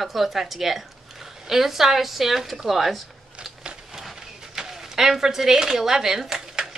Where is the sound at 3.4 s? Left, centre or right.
Centre.